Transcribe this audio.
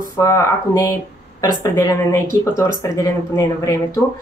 ако не разпределяне на екипа, то разпределяне поне на времето.